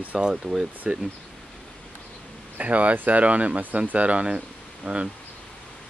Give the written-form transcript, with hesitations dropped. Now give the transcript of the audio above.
Solid the way it's sitting. How I sat on it, my son sat on it.